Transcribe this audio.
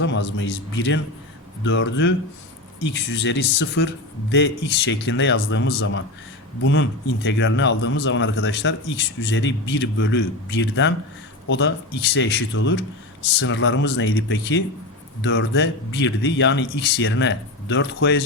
Yazamaz mıyız? 1'in 4'ü x üzeri 0 dx şeklinde yazdığımız zaman, bunun integralini aldığımız zaman arkadaşlar, x üzeri 1 bölü 1'den o da x'e eşit olur. Sınırlarımız neydi peki? 4'e 1'di. Yani x yerine 4 koyacağız.